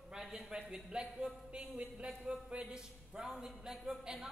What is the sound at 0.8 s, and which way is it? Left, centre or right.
A woman's voice, centre.